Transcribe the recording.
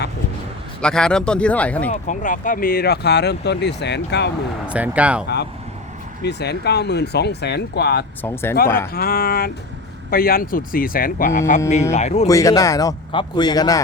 ครับผม ราคาเริ่มต้นที่เท่าไหร่ครับนี่ ก็ของเราก็มีราคาเริ่มต้นที่190,000 190,000 ครับ มี190,000 200,000กว่า 200,000กว่า ก็ราคาไปยันสุด400,000กว่าครับ มีหลายรุ่น คุยกันได้เนาะ ครับ คุยกันได้